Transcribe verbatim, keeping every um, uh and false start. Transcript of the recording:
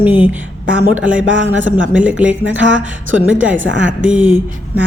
มีตามดอะไรบ้างนะสำหรับเม็ดเล็ก ๆนะคะ ส่วนเม็ดใหญ่สะอาดดีนะ